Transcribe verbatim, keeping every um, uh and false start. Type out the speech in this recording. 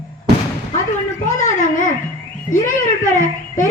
அது ஒண்ணு போதாதாங்க. இறையருள் பெற.